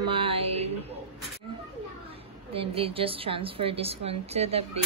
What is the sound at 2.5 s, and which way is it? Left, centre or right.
A woman's voice, centre.